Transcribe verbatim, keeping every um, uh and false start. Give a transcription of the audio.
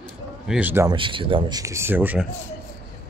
Видишь, дамочки, дамочки, все уже.